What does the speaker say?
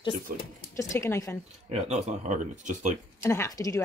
Just take a knife in. Yeah, no, it's not hard. It's just like... And a half. Did you do